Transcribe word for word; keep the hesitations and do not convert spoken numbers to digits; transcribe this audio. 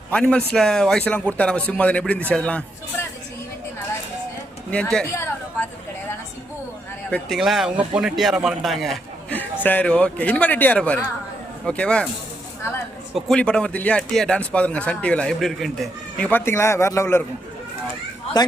அனிமல்ஸில் voice எல்லாம் கொடுத்தா நம்ம சிம்மதன் எப்படி இருந்துச்சு அதெல்லாம்? சூப்பரா இருந்துச்சு. ஈவெண்ட் நல்லா இருந்துச்சு. நீ enjoy- TR அவ்வளோ பார்த்தது கிடையாது. ஆனா சிம்பு நிறைய. பார்த்தீங்களா? உங்கள் பொண்ணு டிஆர் மறந்துட்டாங்க. சரி, ஓகே. இனிமேல் டிஆர் பாரு, ஓகேவா? நல்லா இருந்துச்சு. இப்போ கூலி படம் வருது இல்லையா? டிஆர் டான்ஸ் பார்த்துருங்க சன் டிவியில் எப்படி இருக்குன்ட்டு. நீங்கள் பார்த்தீங்களா? வேறு லெவலில் இருக்கும். Thank.